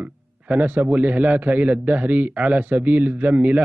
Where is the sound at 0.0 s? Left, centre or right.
Right.